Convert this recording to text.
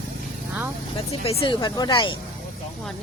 เอา บัดสิไปซื้อผัดบ่ได้ งวด